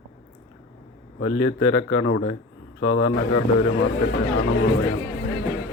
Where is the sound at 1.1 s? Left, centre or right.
Left.